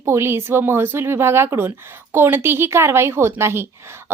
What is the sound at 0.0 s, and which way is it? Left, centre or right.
Speech, right.